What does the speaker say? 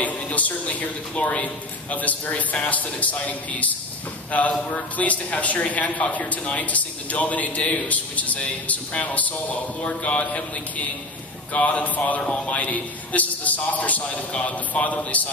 And you'll certainly hear the glory of this very fast and exciting piece. We're pleased to have Sherry Hancock here tonight to sing the Domine Deus, which is a soprano solo. Lord God, Heavenly King, God and Father Almighty. This is the softer side of God, the fatherly side.